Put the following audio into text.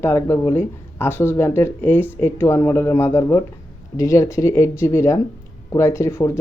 আরেকবার বলি, আসুস ব্র্যান্ডের H81 মডেলের motherboard, DDR3 8 GB RAM, Core i3 4।